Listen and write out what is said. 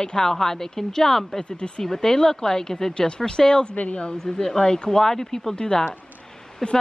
Like how high they can jump? Is it to see what they look like? Is it just for sales videos? Is it like, why do people do that? It's